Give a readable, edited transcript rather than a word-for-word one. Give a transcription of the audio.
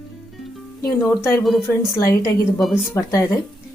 ನೀವು ನೋಡ್ತಾ ಇರ್ಬೋದು ಫ್ರೆಂಡ್ಸ್, ಲೈಟಾಗಿ ಇದು ಬಬಲ್ಸ್ ಬರ್ತಾ ಇದೆ.